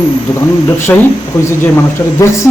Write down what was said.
দোকান ব্যবসায়ী কইছে যে মানুষটারে দেখছি।